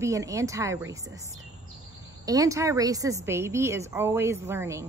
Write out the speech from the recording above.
Be an anti-racist. Anti-racist baby is always learning.